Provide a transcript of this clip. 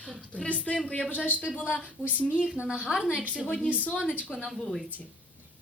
Христинко, я бажаю, щоб ти була усміхнена, гарна, як сьогодні сонечко на вулиці.